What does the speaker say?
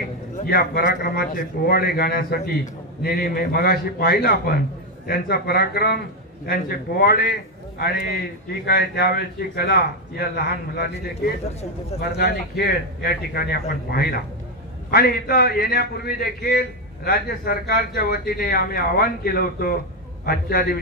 या पराक्रमाचे पोवाडे गाण्यासाठी नेहमी मगाशी पाहिलं आपण त्यांचा पराक्रम, त्यांचे पोवाडे आणि ठीक आहे त्यावेळची कला या लहान मुलांनी देखील मर्दानी खेळ या ठिकाणी आपण पाहिला. आणि इथं येण्यापूर्वी देखील राज्य सरकारच्या वतीने आम्ही आवाहन केलं होतं आजच्या दिवशी.